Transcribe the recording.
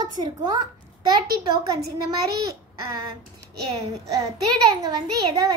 இருக்கும். 30 டோக்கன்ஸ். இந்த மாதிரி திருடங்க வந்து எதை